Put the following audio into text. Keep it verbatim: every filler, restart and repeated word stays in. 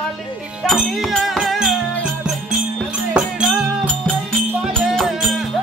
அளித்திட்ட நீயே அதை எந்த இடம் உரைப்பாயே.